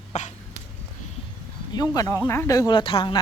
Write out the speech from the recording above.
ไป ยุ่งกับน้องนะ เดินคนละทางนะ